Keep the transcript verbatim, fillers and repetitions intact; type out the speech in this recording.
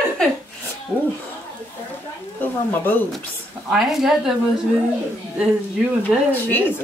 Ooh. Put on my boobs. I ain't got that much boobs as you and Dad. Jesus.